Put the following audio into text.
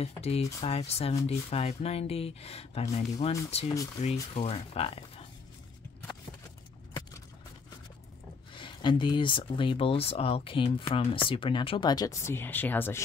50, 570, 590, 591, 2, 3, 4, 5. And these labels all came from Supernatural Budgets. She has a